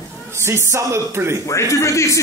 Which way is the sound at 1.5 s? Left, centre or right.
Left.